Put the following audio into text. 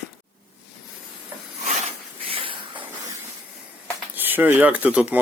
Що, як ти тут?